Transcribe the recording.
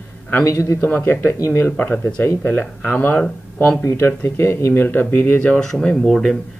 আমি যদি তোমাকে একটা ইমেল পাঠাতে চাই, তাহলে আমার কম্পিউটার থেকে ইমেলটা বেরিয়ে যাওয়ার সময় মোডেম